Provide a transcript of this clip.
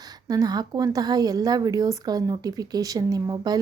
ನಾನು ಹಾಕುವಂತಹ ಎಲ್ಲ ವಿಡಿಯೋಸ್ಗಳ ನೋಟಿಫಿಕೇಷನ್ ನಿಮ್ಮ ಮೊಬೈಲ್.